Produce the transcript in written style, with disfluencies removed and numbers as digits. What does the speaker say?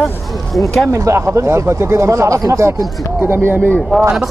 ونكمل بقى حضرتك. يبقى كده مش كنتاكي انت كده 100 100. أنا.